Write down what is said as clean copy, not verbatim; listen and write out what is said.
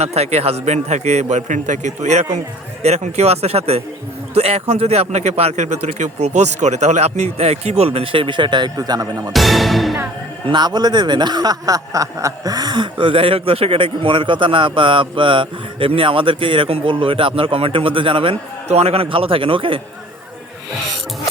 থাকে, হাজবেন্ড থাকে, বয়ফ্রেন্ড থাকে, তো এরকম এরকম কেউ আছে সাথে? তো এখন যদি আপনাকে পার্কের ভেতরে কেউ প্রপোজ করে তাহলে আপনি কি বলবেন সেই বিষয়টা একটু জানাবেন আমাদের। না। না বলে দেবেন? তো যাই হোক দর্শক, এটা কি মনের কথা না বা এমনি আমাদেরকে এরকম বললো, এটা আপনার কমেন্টের মধ্যে জানাবেন। তো অনেক অনেক ভালো থাকেন, ওকে।